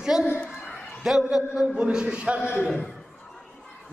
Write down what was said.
ئۈچۈن دۆلەتنىڭ بولۇشى شەرت دېگەن.